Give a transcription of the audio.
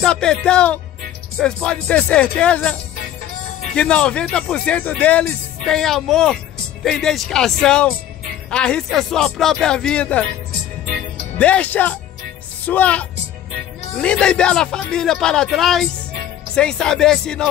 Tapetão, vocês podem ter certeza que 90% deles tem amor, tem dedicação, arrisca sua própria vida, deixa sua linda e bela família para trás, sem saber se não